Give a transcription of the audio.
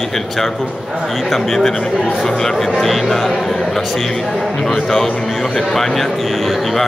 El Chaco, y también tenemos cursos en la Argentina, Brasil, en los Estados Unidos, España y